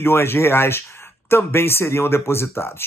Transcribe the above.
Milhões de reais também seriam depositados.